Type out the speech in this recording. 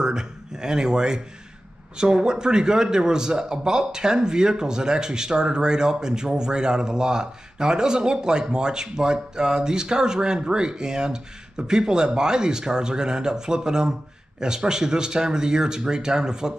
Anyway, so it went pretty good. There was about 10 vehicles that actually started right up and drove right out of the lot. Now, it doesn't look like much, but these cars ran great, and the people that buy these cars are going to end up flipping them, especially this time of the year. It's a great time to flip.